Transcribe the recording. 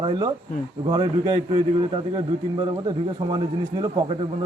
হারাইলো, ঘরে ঢুকে একটু এদিকে ওদিকে তাতে করে দুই তিনবারের মধ্যে ঢুকে সমানে জিনিস নিল, পকেটের মধ্যে।